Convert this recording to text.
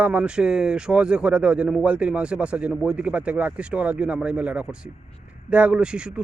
মানুষে সহজে করে দেওয়ার জন্য, মোবাইল থেকে মানুষের বাঁচার জন্য, বই দিকে বাচ্চাগুলো আকৃষ্ট করার জন্য আমরা এই মেলাটা করছি। দেখা গেলো শিশু।